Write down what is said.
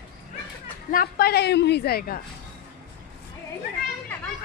লাভ পাইরা এরম হয়ে জায়গা।